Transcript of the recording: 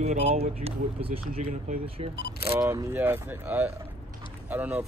At all what positions you're going to play this year? Yeah, I think I don't know if